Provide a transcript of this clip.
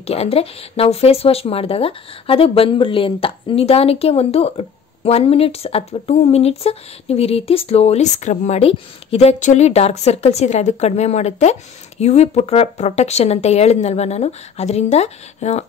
ಅಂದರೆ ನಾವು face wash ಮಾಡಿದಾಗ ಅದು ಬಂದ್ಬಿಡಲಿ ಅಂತ ನಿಧಾನಕ್ಕೆ ಒಂದು 1 ಮಿನಿಟ್ಸ್ ಅಥವಾ 2 ಮಿನಿಟ್ಸ್ ನೀವು ಈ ರೀತಿ ಸ್ಲೋಲಿ ಸ್ಕ್ರಬ್ ಮಾಡಿ. ಇದು actually dark circles ಇದ್ದರೆ ಅದು ಕಡಿಮೆ ಮಾಡುತ್ತೆ. UV protection ಅಂತ ಹೇಳಿದ್ನಲ್ವ ನಾನು, ಅದರಿಂದ.